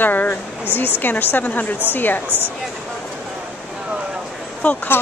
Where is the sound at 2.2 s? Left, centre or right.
Right.